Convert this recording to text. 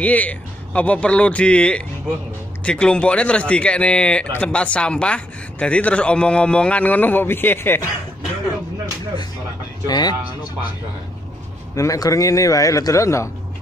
Iki apa perlu dikelompokne terus dikekne tempat sampah, jadi terus omong-omongan ngono apa piye? Ora kerja anu panggah. Nek gur ngene wae lho terus to.